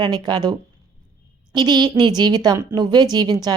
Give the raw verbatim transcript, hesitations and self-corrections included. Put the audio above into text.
కాదు. ఇది నీ జీవితం, నువ్వే జీవించాలి.